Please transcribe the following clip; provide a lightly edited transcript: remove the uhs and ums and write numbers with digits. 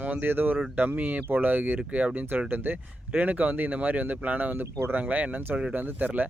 வந்து ஏதோ ஒரு டம்மி போல் இருக்குது அப்படின்னு சொல்லிட்டு வந்து ரேணுகா வந்து இந்த மாதிரி வந்து பிளானை வந்து போடுறாங்களா என்னன்னு சொல்லிட்டு வந்து தெரில.